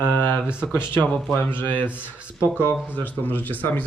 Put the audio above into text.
Wysokościowo powiem, że jest spoko, zresztą możecie sami.